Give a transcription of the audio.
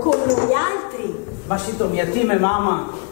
Con noialtri? Ma sito mia ti me mama?